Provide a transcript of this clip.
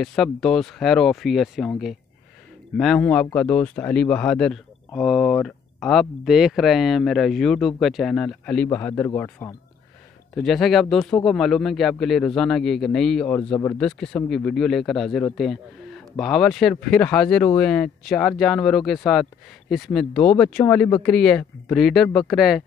सब दोस्त खैर आफ़ियत से होंगे। मैं हूं आपका दोस्त अली बहादुर और आप देख रहे हैं मेरा यूट्यूब का चैनल अली बहादुर गोट फार्म। तो जैसा कि आप दोस्तों को मालूम है कि आपके लिए रोज़ाना की एक नई और ज़बरदस्त किस्म की वीडियो लेकर हाज़िर होते हैं। बहावल शेर फिर हाज़िर हुए हैं चार जानवरों के साथ। इसमें दो बच्चों वाली बकरी है, ब्रीडर बकरा है।